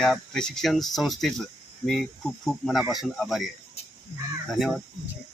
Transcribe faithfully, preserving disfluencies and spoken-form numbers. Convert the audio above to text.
या प्रशिक्षण संस्थेचं मी खूप खूप मनापासून आभारी आहे. धन्यवाद.